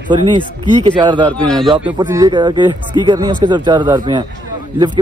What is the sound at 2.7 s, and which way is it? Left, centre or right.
Speech, centre.